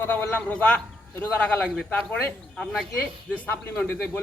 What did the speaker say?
কথা বললাম, রোজা রাখা লাগবে। তারপরে আপনাকে যে সাপ্লিমেন্ট যে।